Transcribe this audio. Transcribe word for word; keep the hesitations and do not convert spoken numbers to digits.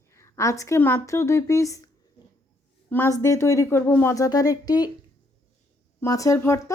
আজকে মাত্র দুই পিস মাছ দিয়ে তৈরি করব মজাদার একটি মাছের ভর্তা।